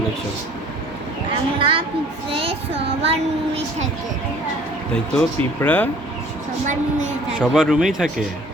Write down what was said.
বলেছ। আমরা পিঁপড়ে সবার রুমে থাকে। তাই তো, পিঁপড়া সবার রুমে থাকে। সবার রুমেই থাকে।